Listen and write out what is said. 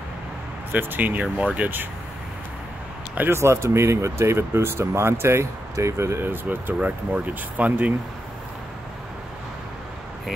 15-year mortgage. I just left a meeting with David Bustamante. David is with Direct Mortgage Funding.